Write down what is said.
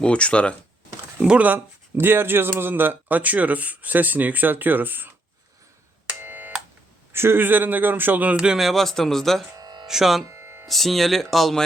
Bu uçlara. Buradan diğer cihazımızın da açıyoruz. Sesini yükseltiyoruz. Şu üzerinde görmüş olduğunuz düğmeye bastığımızda şu an sinyali almaya